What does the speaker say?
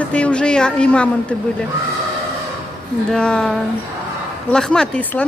Это и уже и мамонты были. Да. Лохматые слоны.